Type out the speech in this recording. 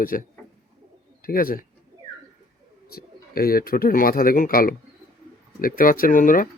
রয়েছে, ঠিক আছে। এই যে ঠোঁটের মাথা দেখুন কালো, দেখতে পাচ্ছেন বন্ধুরা।